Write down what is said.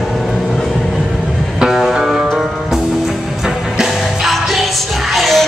I can't stand.